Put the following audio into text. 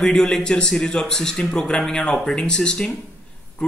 Video lecture series of system programming and operating system.